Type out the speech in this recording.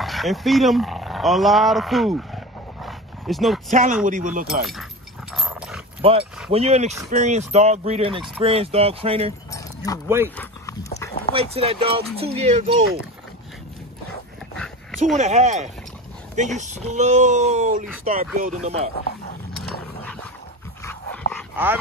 And feed him a lot of food. There's no telling what he would look like. But when you're an experienced dog breeder, an experienced dog trainer, you wait. You wait till that dog's 2 years old, 2.5. Then you slowly start building them up.